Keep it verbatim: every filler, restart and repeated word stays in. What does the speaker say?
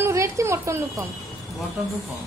Rate କି ମଟନରୁ କମ୍? ମଟନଠୁ କମ୍।